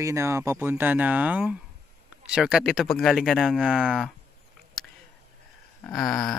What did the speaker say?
Na papunta ng shortcut ito pag galing ka ng